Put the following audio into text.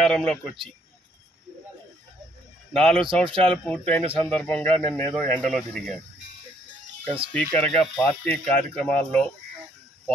అధికారంలోకి వచ్చి 4 సంవత్సరాలు పూర్తయిన సందర్భంగా నిన్న ఏదో ఎండలో తిరిగాడు. ఒక స్పీకర్గా పార్టీ కార్యక్రమాల్లో.